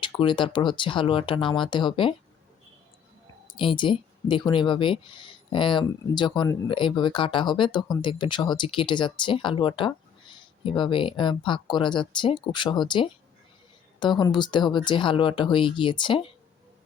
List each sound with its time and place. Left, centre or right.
0.0 s speech: left
3.4 s speech: left